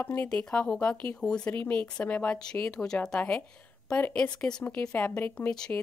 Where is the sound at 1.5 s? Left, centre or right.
Left.